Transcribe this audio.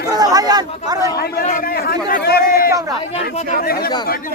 ভাইজান।